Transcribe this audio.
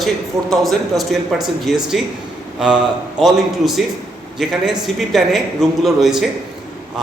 4000 plus 12% GST, all inclusive, যেখানে CP প্ল্যানে রুমগুলো রয়েছে।